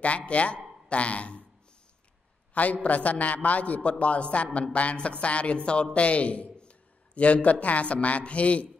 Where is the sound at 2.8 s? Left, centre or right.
Left.